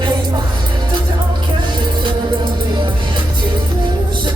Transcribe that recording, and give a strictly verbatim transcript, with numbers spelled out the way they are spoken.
เธอจะโอเคแต่เธอเริ่มเบื่อที่รู้ฉัน